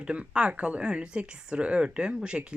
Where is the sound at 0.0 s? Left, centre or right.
Centre.